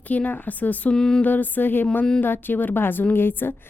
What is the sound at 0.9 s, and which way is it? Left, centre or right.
Music, centre.